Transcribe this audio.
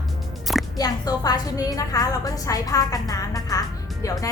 อย่างโซฟาชุดนี้นะคะ เราก็จะใช้ผ้ากันน้ำนะคะ เดี๋ยวแน